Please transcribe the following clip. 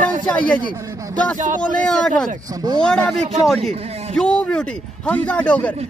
Run चाहिए जी, 10 बॉलें 8 run. What a big shot ji, you beauty Hamza Dogar.